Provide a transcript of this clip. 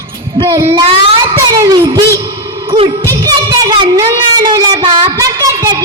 വല്ലാത്തൊരു വിധി. കുട്ടിക്കറ്റ കണ്ണും കാണൂല, ബാപ്പക്കറ്റ.